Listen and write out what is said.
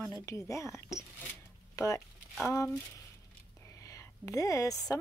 Want to do that. But some